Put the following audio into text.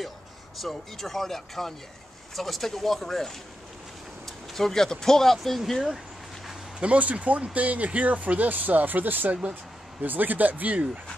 So eat your heart out, Kanye. So let's take a walk around. So we've got the pull-out thing here. The most important thing here for this segment is look at that view.